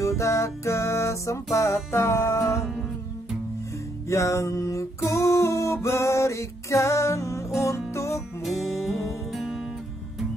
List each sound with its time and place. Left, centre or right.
0.0 s music: left
4.1 s music: left
8.5 s music: centre